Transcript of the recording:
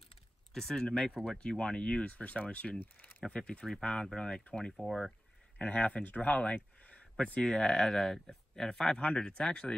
Decision to make for what you want to use for someone shooting, you know, 53 pounds, but only like 24 and a half inch draw length. But see, at a 500, it's actually